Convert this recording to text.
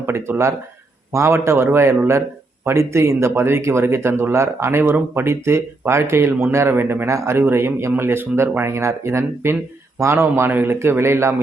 படித்துள்ளார். மாவட்ட வருவாய் அலுவலர் படித்து இந்த பதவிக்கு வருகை தந்துள்ளார். அனைவரும் படித்து வாழ்க்கையில் முன்னேற வேண்டும் என அறிவுரையும் எம்எல்ஏ சுந்தர் வழங்கினார். இதன் பின் மாணவ மாணவிகளுக்கு விலையில்லா.